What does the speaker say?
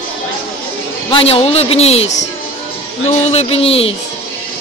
Ваня, улыбнись. Ну, улыбнись.